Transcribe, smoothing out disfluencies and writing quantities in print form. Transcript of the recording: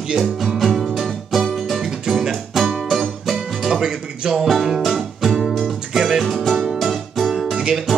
Yeah. Give it to me now. I bring it on. To give it. To give it.